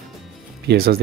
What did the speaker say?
Piezas de